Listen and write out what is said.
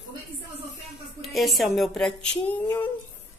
Esse é o meu pratinho.